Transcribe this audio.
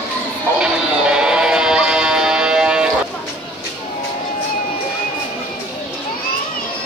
(no speech)